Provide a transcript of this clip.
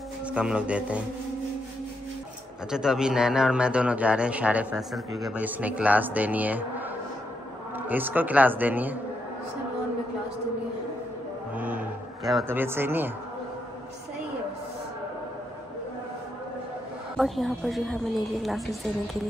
इसको हम लोग देते हैं। अच्छा तो अभी नैना और मैं दोनों जा रहे हैं शारे फैसल, क्योंकि भाई इसने क्लास देनी है। किसको क्लास देनी है? सैलून में क्लास देनी है। क्या हुआ, तबीयत सही नहीं है? सही है बस। और यहाँ पर जो है मैं ले ली क्लासेस देने के लिए।